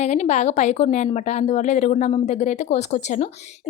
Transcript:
కానీ బాగా పైకి ఉన్నాయన్నమాట. అందువల్ల ఎదురుగుండా అమ్మమ్మ దగ్గర అయితే కోసుకొచ్చాను.